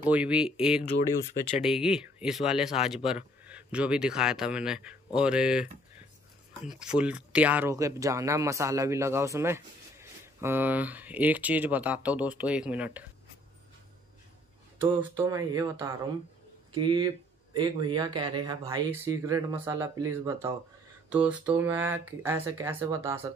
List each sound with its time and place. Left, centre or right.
0.1 s speech: centre
6.7 s speech: centre
14.8 s speech: centre